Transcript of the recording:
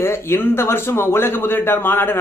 இந்த வருஷமும் உலக முதலீட்டாளர் மாநாடு.